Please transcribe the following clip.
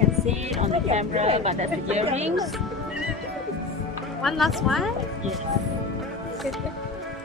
Can see it on the camera, but that's the earrings. One last one. Yes.